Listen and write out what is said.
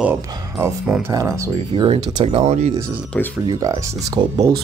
Hub of Montana. So if you're into technology, this is the place for you guys. It's called